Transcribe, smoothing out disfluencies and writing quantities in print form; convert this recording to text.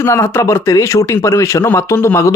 ನನ್ನ ಹತ್ರ ಬರ್ತೀರಿ, ಶೂಟಿಂಗ್ ಪರ್ಮಿಷನ್ ಮತ್ತೊಂದು ಮಗದು.